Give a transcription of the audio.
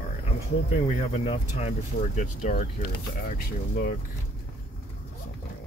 All right, I'm hoping we have enough time before it gets dark here to actually look. Something.